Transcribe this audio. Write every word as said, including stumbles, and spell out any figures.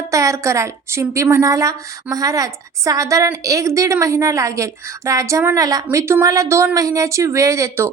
तयार कराल? शिंपी म्हणाला, महाराज, साधारण एक दीड महिना लागेल. राजा म्हणाला, मी तुम्हाला दोन महिन्याची वेळ देतो.